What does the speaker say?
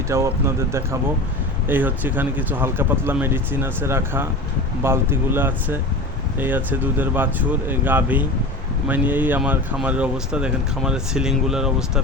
এটাও আপনাদের দেখাবো। এই হচ্ছে এখানে কিছু হালকা পাতলা মেডিসিন আছে রাখা, বালতিগুলো আছে। এই আছে দুধের বাছুর, এই গাভী, মানে এই আমার খামারের অবস্থা। দেখেন খামারের সিলিংগুলোর অবস্থা।